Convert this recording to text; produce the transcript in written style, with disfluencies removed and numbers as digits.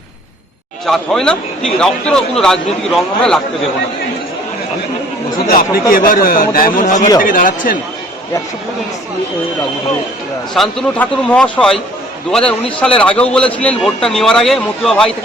জাত হয় না, ঠিক রক্তেরও কোনো রাজনৈতিক রং আমরা লাগতে দেবো না। আপনি কি এবার ডায়মন্ড হারবার থেকে দাঁড়াচ্ছেন? শান্তনু ঠাকুর মহাশয় 2019 সালের আগেও বলেছিলেন, ভোটটা নেওয়ার আগে মতুয়া ভাই থেকে।